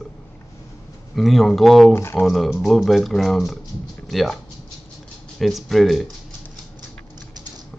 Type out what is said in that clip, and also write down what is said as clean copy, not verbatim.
Neon glow on a blue background. Yeah, it's pretty.